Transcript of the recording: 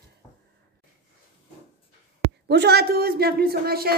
Bonjour à tous, bienvenue sur ma chaîne.